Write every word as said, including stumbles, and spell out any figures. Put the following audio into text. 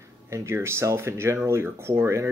and yourself in general, your core energy.